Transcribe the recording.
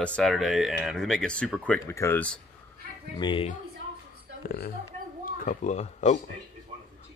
Saturday, and we make it super quick because me and a couple of, oh.